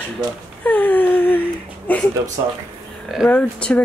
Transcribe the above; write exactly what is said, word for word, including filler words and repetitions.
Bro. That's a dope sock. Yeah. Road to